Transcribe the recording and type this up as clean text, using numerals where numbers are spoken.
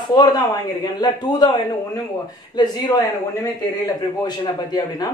4 தான் வாங்கியிருக்கேன், இல்லை 2 தான், என்ன ஒன்று இல்லை 0, எனக்கு ஒன்றுமே தெரியல ப்ரிப்போசிஷனை பற்றி அப்படின்னா.